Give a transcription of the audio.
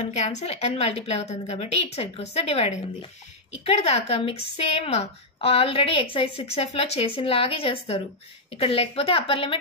Cancel, ఎన్ multiply అవుతుంది కాబట్టి ఇటు సైడ్కి వస్తే డివైడ్ అయింది. ఇక్కడ దాకా మీకు same already exercise 6Fలో చేసినలాగే చేస్తారు. ఇక్కడ లేకపోతే అప్పర్ లిమిట్.